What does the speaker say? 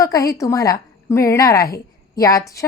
काही तुम्हाला मिळणार आहे. यात.